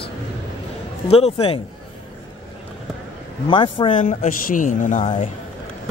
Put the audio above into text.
Little thing. My friend Asheen and I.